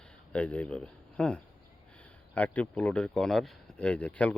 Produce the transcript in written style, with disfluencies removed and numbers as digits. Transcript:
এই যে এইভাবে, হ্যাঁ, একটি প্লটের কর্নার, এই যে খেয়াল।